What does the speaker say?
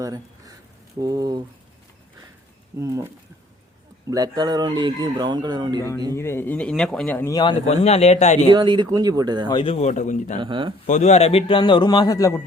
ஓ, black colour ஒன்று இருக்கு, brown colour ஒன்று இருக்கு. இது இன்னும் கொஞ்சம் நீங்க வந்து கொஞ்சம் லேட் ஆயிடுங்க. இது வந்து இது குஞ்சு போட்டதா? இது போட்ட குஞ்சு தான். பொதுவா ரபிட் வந்து ஒரு மாசத்துல குட்டி.